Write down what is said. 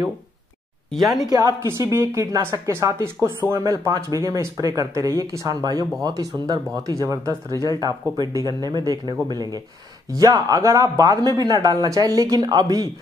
यानी कि आप किसी भी एक कीटनाशक के साथ इसको 100 ml 5 बीघे में स्प्रे करते रहिए किसान भाइयों, बहुत ही सुंदर, बहुत ही जबरदस्त रिजल्ट आपको पेड्डी गन्ने में देखने को मिलेंगे। या अगर आप बाद में भी ना डालना चाहें, लेकिन अभी